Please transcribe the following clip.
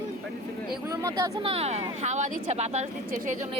এগুলোর মধ্যে আছে না হাওয়া দিচ্ছে, বাতাস দিচ্ছে, সেই জন্য।